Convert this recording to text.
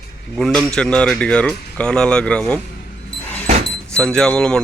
గుండం చెన్నారెడ్డి గారు, కానాల గ్రామం, సంజామల.